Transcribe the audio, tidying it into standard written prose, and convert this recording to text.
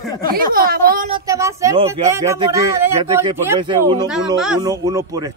Hijo, a vos no te va a hacer No, que estés enamorada de ella todo el fíjate que por veces tiempo, nada más. uno por